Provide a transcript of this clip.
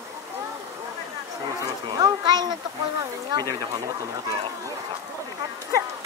すごいすごいすごい。 4階のところに。見て見て、ほら、登った登った。